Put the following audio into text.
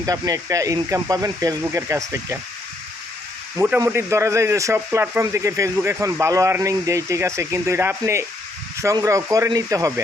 আপনি একটা ইনকাম পাবেন ফেসবুকের কাছ থেকে। মোটামুটি ধরা যায় যে সব প্ল্যাটফর্ম থেকে ফেসবুক এখন ভালো আর্নিং দেয়, ঠিক আছে, কিন্তু এটা আপনি সংগ্রহ করে নিতে হবে।